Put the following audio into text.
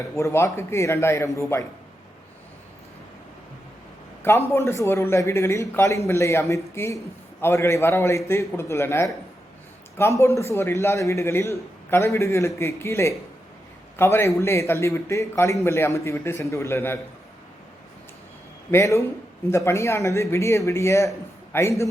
ஒரு வாக்குக்கு 2000 ரூபாய். காம்பவுண்டு சுவர் உள்ள வீடுகளில் காலிங் பெல்லை அமுக்கி அவர்களை வரவழைத்து கொடுத்துள்ளனர். காம்பவுண்டு சுவர் இல்லாத வீடுகளில் கதவீடுகளுக்கு கீழே கவரை உள்ளே தள்ளிவிட்டு காலிங் பெல்லை அமுத்திவிட்டு சென்றுள்ளனர். மேலும் இந்த பணியானது விடிய விடிய 5.